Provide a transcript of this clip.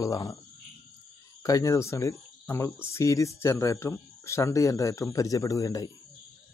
കഴിഞ്ഞ ദിവസങ്ങളിൽ നമ്മൾ സീരീസ് ജനറേറ്ററും ഷണ്ട് ജനറേറ്ററും പരിചയപ്പെടുകയുണ്ടായി.